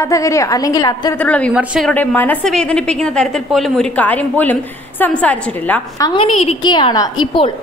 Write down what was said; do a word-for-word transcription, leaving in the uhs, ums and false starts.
ആരാധകരെ അല്ലെങ്കിൽ അത്തരത്തിലുള്ള വിമർശകരുടെ മനസ്സ് വേദനിപ്പിക്കുന്ന തരത്തിൽ പോലും ഒരു കാര്യം പോലും സംസാരിച്ചിട്ടില്ല. അങ്ങനെ ഇരിക്കെയാണ് ഇപ്പോൾ.